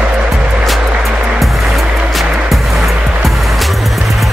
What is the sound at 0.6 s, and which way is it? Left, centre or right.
Music, centre.